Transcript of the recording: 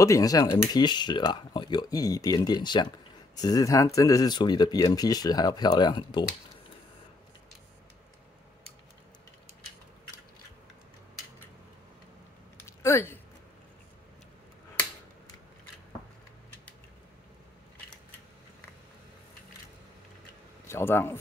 有点像 MP10啦，哦，有一点点像，只是它真的是处理的比 MP10还要漂亮很多。哎，小张。